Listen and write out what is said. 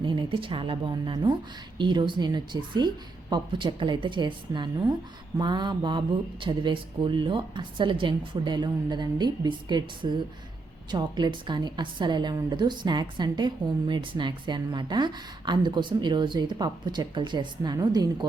నేనైతే చాలా బాగున్నాను. ఈరోజు నేను వచ్చేసి పప్పు చెక్కలు అయితే చేస్తున్నాను. మా బాబు చదివే స్కూల్లో అస్సలు జంక్ ఫుడ్ ఎలా ఉండదండి. బిస్కెట్స్, చాక్లెట్స్ కానీ అస్సలు ఎలా ఉండదు. స్నాక్స్ అంటే హోమ్ మేడ్ స్నాక్సే అనమాట. అందుకోసం ఈరోజు అయితే పప్పు చెక్కలు చేస్తున్నాను. దీనికోసం.